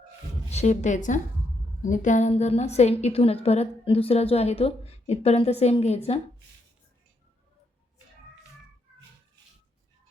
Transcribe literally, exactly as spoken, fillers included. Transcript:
Shape द्यायचा आणि त्यानंतर ना सेम इथूनच परत दुसरा जो आहे तो इथपर्यंत सेम घ्यायचा.